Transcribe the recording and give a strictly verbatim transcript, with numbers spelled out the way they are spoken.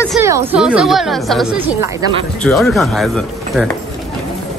这次有说是为了什么事情来的吗？主要是看孩子，对。